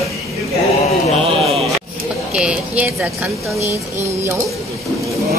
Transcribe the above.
Okay, here's a Cantonese in Yong.